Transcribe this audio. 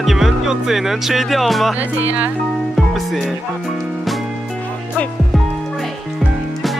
你们用嘴能吹掉吗？不行呀。不行。